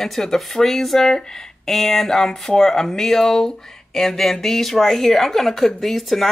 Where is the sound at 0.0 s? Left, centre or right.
Centre.